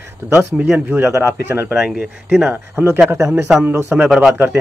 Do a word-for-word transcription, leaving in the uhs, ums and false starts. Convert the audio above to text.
तो दस million views अगर आपके चैनल पर आएंगे, ठीक ना। हम लोग क्या करते हैं, हमेशा हम लोग समय बर्बाद करते हैं।